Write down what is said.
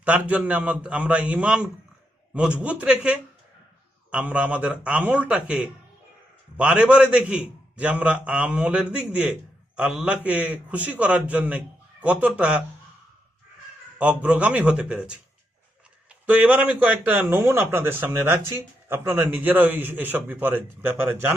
তার জন্য আমরা ঈমান মজবুত রেখে আমরা আমাদের আমলটাকে বারে বারে দেখি যে আমরা আমলের দিক দিয়ে আল্লাহকে খুশি করার জন্য কতটা অগ্রগামী হতে পেরেছি। তো এবার আমি কয়েকটা নমুনা আপনাদের সামনে রাখছি, আপনারা নিজেরাও এইসব ব্যাপারে জানেন।